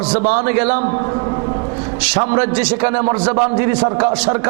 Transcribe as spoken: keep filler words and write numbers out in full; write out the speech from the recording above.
মর্জবানে গেলাম, সাম্রাজ্যে সেখানে মর্জবান যিনি সরকার সরকার।